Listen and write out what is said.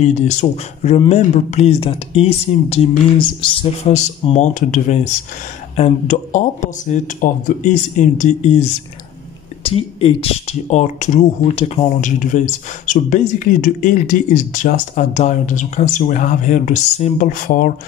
So remember please that SMD means surface mounted device, and the opposite of the SMD is THT or through hole technology device. So basically the LED is just a diode. As you can see, we have here the symbol for